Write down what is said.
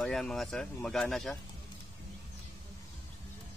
Ayan mga sir, gumagana siya.